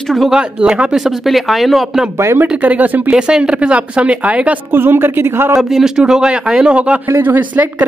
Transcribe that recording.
होगा। यहाँ पे सबसे पहले INO अपना बायोमेट्रिक करेगा। सिंपली ऐसा इंटरफेस आपके सामने आएगा, आपको जूम करके दिखा रहा हूँ। अब इंस्टीट्यूट होगा या INO होगा, पहले जो है सिलेक्ट।